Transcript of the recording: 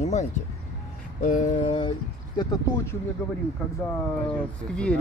Понимаете? Это то, о чем я говорил, когда в сквере.